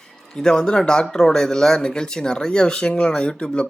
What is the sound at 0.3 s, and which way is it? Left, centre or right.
Speech, centre.